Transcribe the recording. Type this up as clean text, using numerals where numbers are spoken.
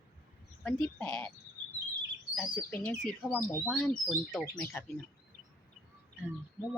วันที่ 8 ก็สิเป็นจั่งซี้ เพราะว่าเมื่อวานฝนตกแหมค่ะพี่น้อง เมื่อ